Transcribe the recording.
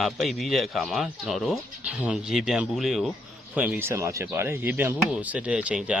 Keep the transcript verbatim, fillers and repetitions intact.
ပိတ်ပြီးတဲ့အခါမှာကျွန်တော်တို့ရေပြန်ဘူးလေးကိုဖွင့်ပြီးစစ်မှာဖြစ်ပါတယ်ရေပြန်ဘူးကိုစစ်တဲ့အချိန်ကျ